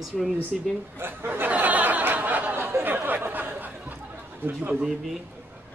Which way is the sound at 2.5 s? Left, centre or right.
Right.